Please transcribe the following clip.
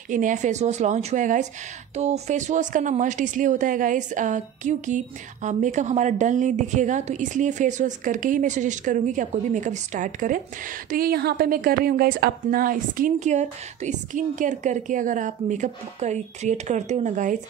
ये नया face wash launch हुआ है गाइस। तो फेस वॉश करना मस्ट इसलिए होता है गाइस क्योंकि मेकअप हमारा डल नहीं दिखेगा, तो इसलिए फेस वॉश करके ही मैं सजेस्ट करूँगी कि आप कोई भी मेकअप स्टार्ट करें। तो ये यहाँ पे मैं कर रही हूँ गाइस अपना स्किन केयर। तो स्किन केयर करके अगर आप मेकअप क्रिएट करते हो ना गाइस,